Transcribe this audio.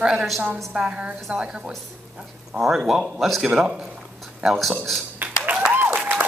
For other songs by her because I like her voice. All right, well, let's give it up. Alex Suggs.